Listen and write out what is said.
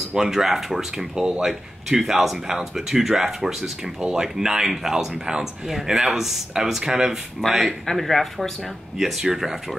One draft horse can pull like 2,000 pounds, but two draft horses can pull like 9,000 pounds. Yeah. And I was kind of my... I'm a draft horse now? Yes, you're a draft horse.